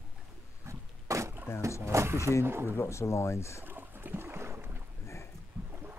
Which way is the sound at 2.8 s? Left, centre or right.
Left.